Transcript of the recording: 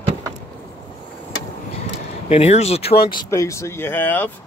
And here's the trunk space that you have.